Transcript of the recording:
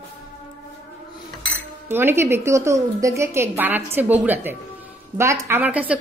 অনেকে ব্যক্তিগত উদ্যোগে কেক বানাচ্ছে বগুড়াতে, বাট আমার কাছে।